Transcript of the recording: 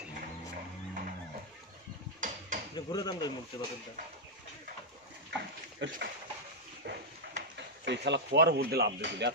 ঘুরে দাম মুখতে বাদলটা। এই শালা খোয়ার উপর দিয়ে লাভ দিছিল।